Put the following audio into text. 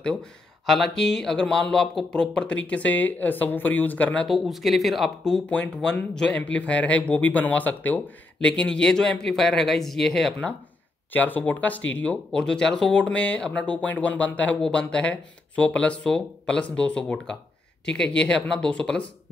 हो। हालांकि अगर मान लो आपको प्रॉपर तरीके से सबवूफर यूज़ करना है तो उसके लिए फिर आप 2.1 जो एम्पलीफायर है वो भी बनवा सकते हो। लेकिन ये जो एम्पलीफायर है गाइज ये है अपना 400 वोट का स्टीरियो, और जो 400 वोट में अपना 2.1 बनता है वो बनता है 100 plus 100 plus 200 vote का, ठीक है। ये है अपना 200 प्लस।